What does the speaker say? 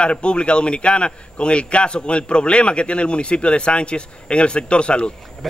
La República Dominicana con el caso, con el problema que tiene el municipio de Sánchez en el sector salud.